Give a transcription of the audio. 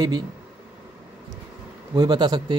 भी वही बता सकते हैं।